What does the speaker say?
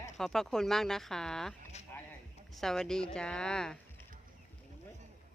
ขอบพระคุณมากนะคะ สวัสดีจ้า